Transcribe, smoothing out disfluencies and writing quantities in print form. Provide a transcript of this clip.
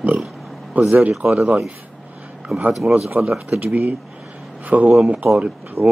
والزاري قال ضعيف. أبو حاتم الرازي قال لا يحتج به فهو مقارب.